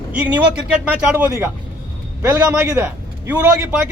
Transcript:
ಈಗ ನೀವು cricket match ಆಡ್ಬೋದು. ಈಗ ಪೆಲ್ಗಾಮ್ ಆಗಿದೆ, ಇವ್ರು ಹೋಗಿ.